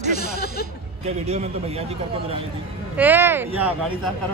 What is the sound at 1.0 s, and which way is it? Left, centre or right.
Speech, centre.